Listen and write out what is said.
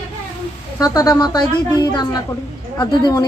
ছাতাটা মাথায় দিয়ে দিয়ে রান্না করি। আর দিদিমণি।